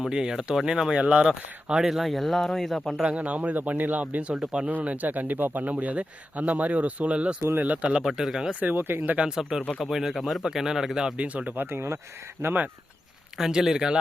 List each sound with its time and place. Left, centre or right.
0.1 s speech: centre
3.0 s a man's voice: right
4.3 s speech: centre
4.7 s a man's voice: right
8.0 s speech: centre
8.7 s speech: right
9.1 s speech: centre
11.2 s speech: right
11.5 s speech: right
13.4 s speech: centre